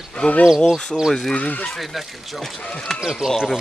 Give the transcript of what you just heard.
The war horse always eating. Look at him.